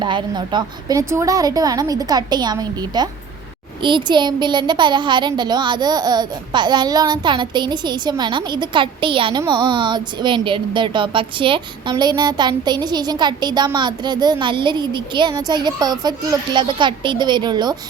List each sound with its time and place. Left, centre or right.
0.0 s a child's voice: centre